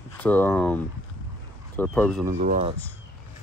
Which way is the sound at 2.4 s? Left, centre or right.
Centre.